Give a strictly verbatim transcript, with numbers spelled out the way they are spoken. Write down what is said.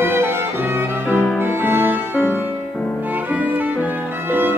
(no speech)